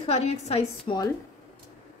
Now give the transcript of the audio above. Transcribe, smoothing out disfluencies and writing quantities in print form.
दिखा रही हूँ एक साइज़ स्मॉल।